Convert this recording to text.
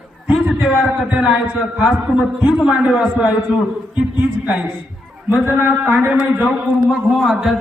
तीज त्योहार कतेन आयच, खास तो म तीज मांडे वासु आयचू की तीज काई छ। म जना तांडे माई जाऊ करू, म घणो आध्यात्मिक।